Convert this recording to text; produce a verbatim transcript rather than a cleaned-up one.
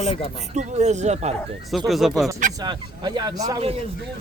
Kolega ma. Stówę za parkę. Stówkę za parkę. A jak cały jest.